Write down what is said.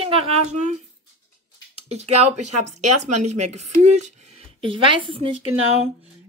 Garagen. Ich glaube, ich habe es erstmal nicht mehr gefühlt. Ich weiß es nicht genau.